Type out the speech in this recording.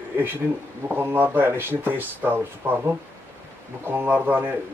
Eşinin bu konularda, yani eşinin teyzesi daha doğrusu pardon. Bu konularda hani.